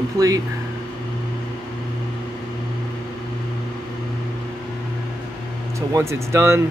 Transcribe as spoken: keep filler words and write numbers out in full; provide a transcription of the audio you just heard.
Complete. So once it's done,